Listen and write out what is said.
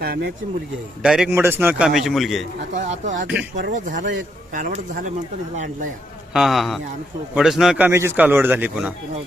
काम्याची मुलगी आहे. डायरेक्ट मडसनाळ कामेची मुलगी आहे. आता आता अजून परवा झालं, एक कालवड झालं म्हणतो ह्याला आणलं. हा हा हा आणि आणतो. मडसनाळ कामेचीच कालवड झाली पुन्हा. पुन्हा.